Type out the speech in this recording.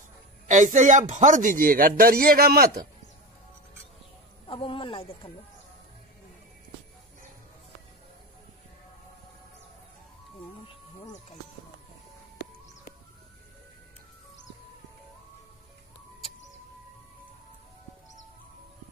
ऐसे ही आप भर दीजिएगा, डरिएगा मत। अब उम्मन नहीं देखल।